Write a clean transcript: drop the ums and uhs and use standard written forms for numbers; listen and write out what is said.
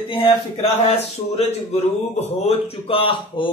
हैं। फिक्रा है, सूरज गुरूब हो चुका।